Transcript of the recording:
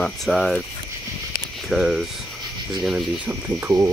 Outside because there's gonna be something cool.